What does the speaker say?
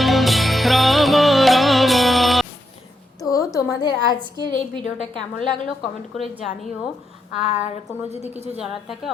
Rama Rama. তো তোমাদের আজকের এই ভিডিওটা কেমন লাগলো কমেন্ট করে জানিও, আর কোনো যদি কিছু জানার থাকে।